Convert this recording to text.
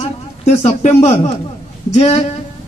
ते सप्टेंबर जे.